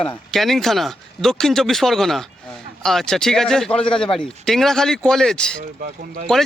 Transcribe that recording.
ক্যানিং থানা, দক্ষিণ 24 পরগনা। আচ্ছা ঠিক আছে। কলেজের কাছে বাড়ি। টেংরাখালী কলেজ। কলেজ।